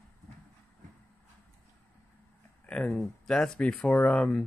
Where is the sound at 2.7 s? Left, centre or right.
Centre.